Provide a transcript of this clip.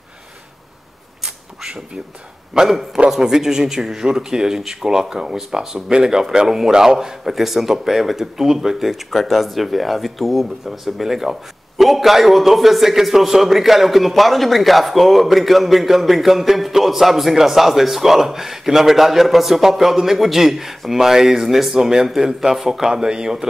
Puxa vida. Mas no próximo vídeo a gente juro que a gente coloca um espaço bem legal para ela, um mural, vai ter centopeia, vai ter tudo, vai ter tipo cartaz de GVA, Vituba, então vai ser bem legal. O Caio Rodolfo ia ser aqueles professores brincalhão que não param de brincar, ficou brincando, brincando, brincando o tempo todo, sabe? Os engraçados da escola, que na verdade era para ser o papel do Nego Di, mas nesse momento ele está focado aí em outras